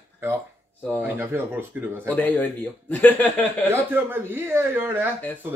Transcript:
Ja. Så, Enda finere folk skruver seg. Og det gjør vi jo. Ja, til og med vi gjør det. Så.